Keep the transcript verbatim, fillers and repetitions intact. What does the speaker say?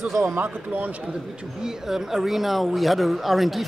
This was our market launch in the B two B um, arena. We had an R and D.